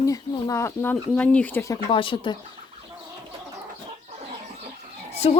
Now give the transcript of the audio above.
Ну, на нігтях, як бачите. Сьогодні